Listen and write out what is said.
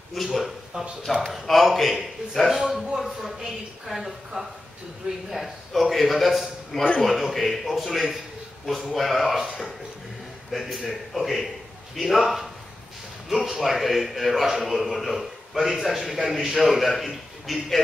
Which word? Obsolete. Ah, okay. It's an old word for any kind of cup to drink. Yes. Okay, but that's my point. Okay, obsolete was why I asked. That you said. Okay, Bina looks like a Russian loan word, no, but it actually can be shown that it